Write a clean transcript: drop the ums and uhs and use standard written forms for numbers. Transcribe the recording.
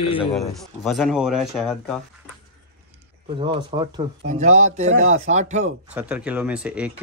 जबरदस्त वजन हो रहा है शहद का। 50 60 50 13 60। 70 किलो में से 1।